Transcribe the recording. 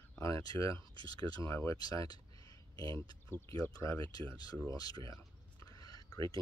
On a tour, just go to my website and book your private tour through Austria. Greetings.